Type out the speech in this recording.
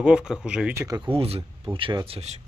Головках уже, видите, как лузы получается все.